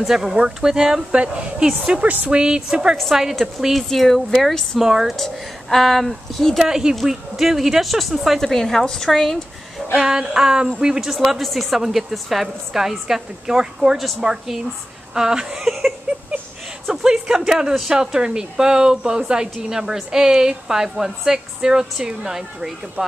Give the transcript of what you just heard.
Ever worked with him, but he's super sweet, super excited to please you, very smart. He does show some signs of being house trained, and we would just love to see someone get this fabulous guy. He's got the gorgeous markings. So please come down to the shelter and meet Bo. Bo's ID number is A5160293. Goodbye.